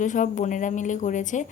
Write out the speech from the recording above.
সব বোনেরা মিলে করেছে।